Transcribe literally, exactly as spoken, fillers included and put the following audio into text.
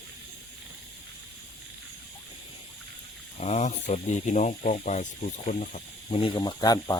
อ่าสวัสดีพี่น้องปองปายสุภูสุคนนะครับมื้อนี้ก็มาก้านปลา